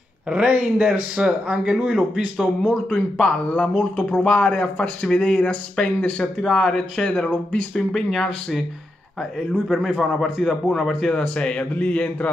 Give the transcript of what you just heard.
Reinders, anche lui l'ho visto molto in palla, molto provare a farsi vedere, a spendersi, a tirare, eccetera. L'ho visto impegnarsi e lui per me fa una partita buona, una partita da 6. Adli entra